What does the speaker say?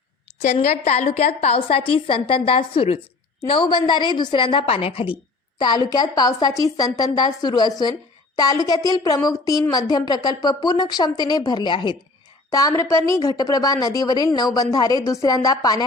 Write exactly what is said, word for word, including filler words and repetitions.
चंदगड तालुक्यात पावसाची संततधार सुरूच, नऊ बंधारे दुसऱ्यांदा पाण्याखाली. तालुक्यात पावसाची संततधार सुरू असून तालुक्यातील प्रमुख तीन मध्यम प्रकल्प पूर्ण क्षमतेने भरले आहेत. ताम्रपर्णी घटप्रभा नदीवरील नऊ बंधारे दुसऱ्यांदा पाण्या.